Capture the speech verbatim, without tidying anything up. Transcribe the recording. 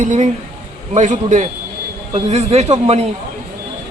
Leaving Mysore today. But this is waste of money.